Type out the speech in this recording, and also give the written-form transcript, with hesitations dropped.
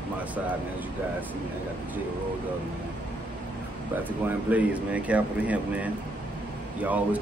My side, man, as you guys see, man, I got the J rolled up, man. About to go and blaze, man. Capital Hemp, man. You always.